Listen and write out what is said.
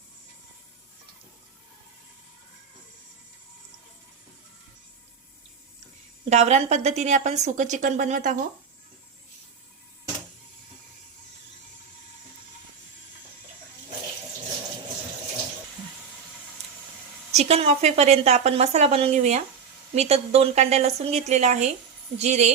गावरान पद्धतीने आपण सुकं चिकन बनवत आहोत. चिकन वाफेपर्यंत आपण मसाला बनवून घेऊया. मी तर 2 कांड्या लसूण घेतलेला आहे, जिरे.